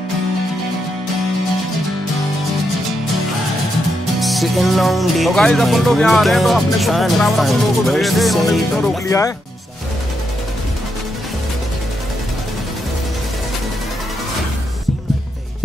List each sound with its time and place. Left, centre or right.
4.2 s music: centre